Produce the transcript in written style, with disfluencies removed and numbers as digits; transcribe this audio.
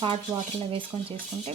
Hot వాటర్లో వేసుకొని చేసుకుంటే.